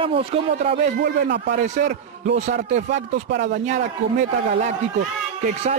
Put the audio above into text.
Vemos cómo otra vez vuelven a aparecer los artefactos para dañar a Cometa Galáctico, que exhala.